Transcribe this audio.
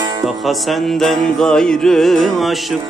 Daha senden gayrı aşık.